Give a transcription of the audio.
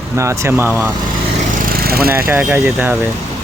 না আছে মামা, এখন একা একাই যেতে হবে।